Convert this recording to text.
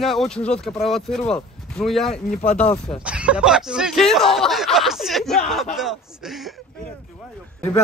Меня очень жестко провоцировал, но я не поддался. Я просто его кинул. Вообще не поддался. Ребят,